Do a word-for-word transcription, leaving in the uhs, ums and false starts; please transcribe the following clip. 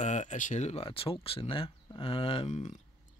Uh, actually, it looked like a Torx in there. Um,